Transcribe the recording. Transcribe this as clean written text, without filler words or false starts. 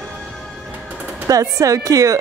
That's so cute.